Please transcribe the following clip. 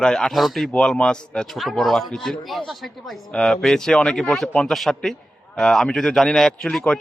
প্রায় 18টি বোয়াল মাছ ছোট বড় আকৃতির পেয়েছে। অনেকে বলছে 50-60টি। আমি যদিও জানি না অ্যাকচুয়ালি কয়টি।